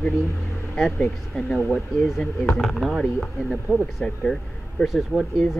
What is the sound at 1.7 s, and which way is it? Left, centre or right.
Speech, centre.